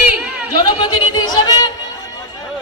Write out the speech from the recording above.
জনপ্রতিনিধি হিসেবে?